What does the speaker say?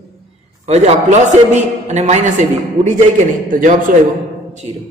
હવે જો આ પ્લસ એ બી અને માઇનસ એ બી ઉડી જાય કે નહીં? તો જવાબ શું આવ્યો? 0.